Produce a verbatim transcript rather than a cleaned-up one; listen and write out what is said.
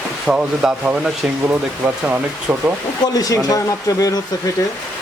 সহজে দাঁত হবে না। শিংগুলো দেখতে পাচ্ছেন অনেক ছোট। কলি শিং সবে মাত্র বের হচ্ছে ফেটে।